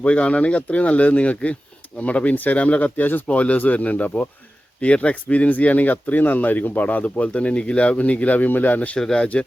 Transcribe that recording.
പോയി കാണുകയാണെങ്കിൽ അത്രയും നല്ലത് നിങ്ങൾക്ക്. നമ്മുടെ ഇപ്പോൾ ഇൻസ്റ്റാഗ്രാമിലൊക്കെ അത്യാവശ്യം സ്പോയിലേഴ്സ് വരുന്നുണ്ട്. അപ്പോൾ തിയേറ്റർ എക്സ്പീരിയൻസ് ചെയ്യുകയാണെങ്കിൽ അത്രയും നന്നായിരിക്കും പടം. അതുപോലെ തന്നെ നിഖില വിമൽ, അനശ്വര രാജ്,